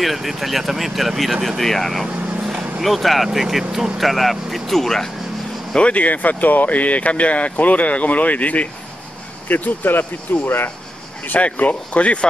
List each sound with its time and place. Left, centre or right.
0.0 s speech: centre
1.6 s speech: centre
5.8 s speech: left
9.5 s speech: left
11.3 s speech: left